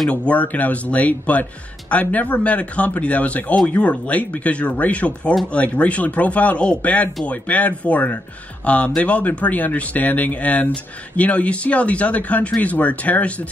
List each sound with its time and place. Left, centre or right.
0.1 s speech: left